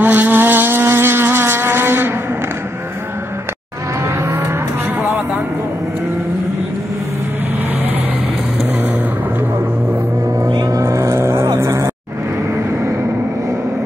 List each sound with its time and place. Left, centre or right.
0.0 s vehicle: right
10.8 s vehicle: right